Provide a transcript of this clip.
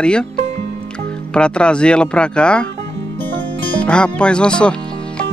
Para trazer ela pra cá. Rapaz, olha só.